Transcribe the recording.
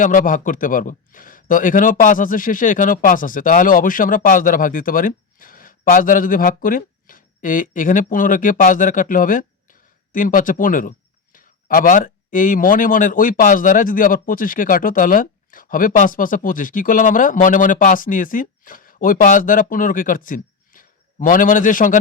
আমরা ভাগ করতে পারবো। তো এখানেও 5 আছে শেষে, এখানেও 5 আছে, তাহলে অবশ্যই আমরা 5 দ্বারা ভাগ দিতে পারি। 5 দ্বারা যদি ভাগ করি, এখানে 15কে 5 দ্বারা কাটলে হবে 3 5 15। আবার এই মনে মনের ওই 5 দ্বারা যদি আবার 25কে কাটো তাহলে হবে 5 5 25। কী করলাম আমরা? মনে মনে 5 নিয়েছি, ওই 5 দ্বারা 15কে কাটছি। মনে মনে যে সংখ্যা।